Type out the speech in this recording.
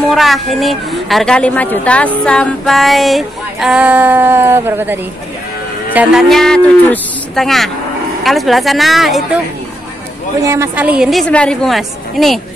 Murah ini harga 5 juta sampai berapa tadi? Jantannya 7,5. Kalau sebelah sana itu punya Mas Ali, ini 9.000 Mas. Ini.